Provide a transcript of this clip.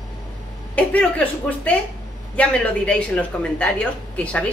Espero que os guste, ya me lo diréis en los comentarios, que sabéis.